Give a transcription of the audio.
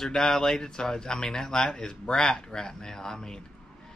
Are dilated, so I mean that light is bright right now. I mean,